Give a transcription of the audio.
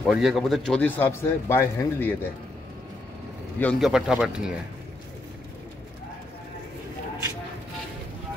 और ये कबूतर चौधरी साहब से बाय हैंड लिए थे, ये उनके पट्टा पट्टी हैं।